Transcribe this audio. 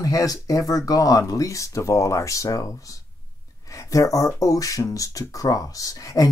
Has ever gone, least of all ourselves. There are oceans to cross, and